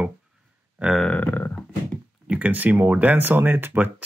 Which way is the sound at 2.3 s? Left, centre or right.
Centre.